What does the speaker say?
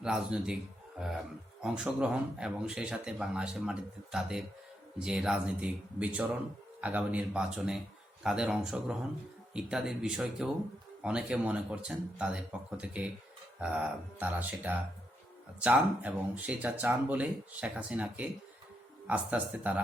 রাজনৈতিক অংশগ্রহণ এবং সেই সাথে বাংলাদেশের মাটিতে তাদের যে রাজনৈতিক বিচরণ, আগামী নির্বাচনে তাদের অংশগ্রহণ ইত্যাদির বিষয়কেও অনেকে মনে করছেন তাদের পক্ষ থেকে তারা সেটা চান এবং সেটা চান বলে শেখ হাসিনাকে আস্তে আস্তে তারা।